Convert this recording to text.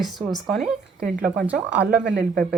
చూసుకొని దీంట్లో కొంచెం అల్లం వెల్లుల్లిపాయ.